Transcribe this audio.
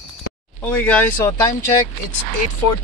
Okay guys, so time check, it's 8:40.